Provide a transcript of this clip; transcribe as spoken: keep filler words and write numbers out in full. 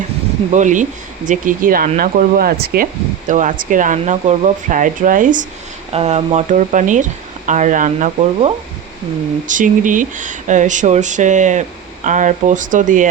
বলি যে কী কী রান্না করব আজকে। তো আজকে রান্না করব ফ্রায়েড রাইস, মটর পনির, আর রান্না করব চিংড়ি সর্ষে আর পোস্ত দিয়ে।